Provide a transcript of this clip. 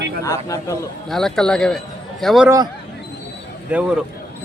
ನಾಲ್ಕಲ್ಲಾಗ್ಯವೆ. ಯಾವೂರು? ದೇವರು.